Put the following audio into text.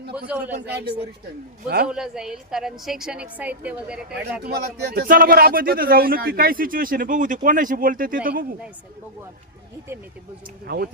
बुजवलं जाईल सर. बुजवलं जाईल, कारण शैक्षणिक साहित्य वगैरे काही लागलं तर मग. चला बरं, आपण तिथं जाऊ, नक्की काय सिच्युएशन आहे बघू, ते कोणाशी बोलते ते तर बघू. नाही सर, बघू आपण. घेते मी ते बुजवून घेते. अहो.